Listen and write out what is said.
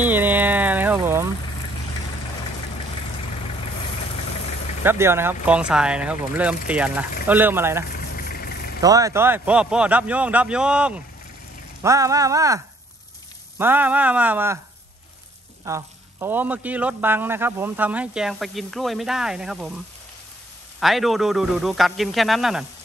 นี่เนี่ยนะครับผม แป๊บเดียวนะครับ กองทรายนะครับผมเริ่มเตียนละเริ่มอะไรนะ ถอยถอยพ่อพ่อดับโยงดับโยง มามามา มามามามา เอาโอ้เมื่อกี้รถบังนะครับผมทำให้แจงไปกินกล้วยไม่ได้นะครับผม ไอ้ดูดูดูดูดูกัดกินแค่นั้นนั่นน่ะ